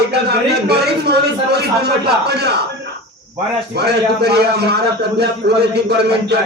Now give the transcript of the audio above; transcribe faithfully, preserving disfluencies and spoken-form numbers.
एखादा गरीब माणूस पोलिसांना सापडला, बऱ्याच बऱ्याच ठिकाणी या महाराष्ट्रातल्या पोलीस डिपार्टमेंटच्या.